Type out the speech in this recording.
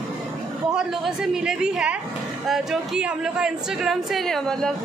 बहुत लोगों से मिले भी है जो कि हम लोग का इंस्टाग्राम से मतलब।